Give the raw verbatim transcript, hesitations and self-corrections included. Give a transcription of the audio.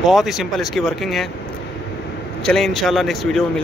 बहुत ही सिंपल इसकी वर्किंग है। चलें इंशाल्लाह नेक्स्ट वीडियो में।